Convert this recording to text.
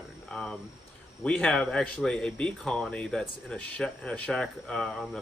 We have actually a bee colony that's in a shack on the